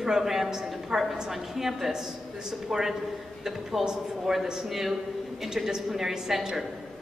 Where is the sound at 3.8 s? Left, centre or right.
Centre.